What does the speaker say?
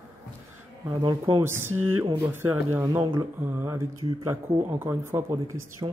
Voilà, dans le coin aussi, on doit faire un angle avec du placo, encore une fois pour des questions.